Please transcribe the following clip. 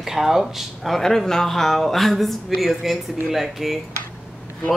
Couch. I don't even know how this video is going to be like a vlog.